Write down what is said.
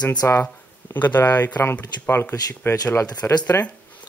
Prezența încă de la ecranul principal, cât și pe celelalte ferestre.